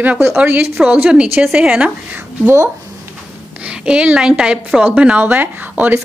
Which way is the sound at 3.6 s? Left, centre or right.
Right.